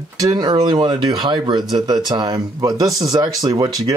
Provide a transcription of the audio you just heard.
Didn't really want to do hybrids at that time, but this is actually what you get.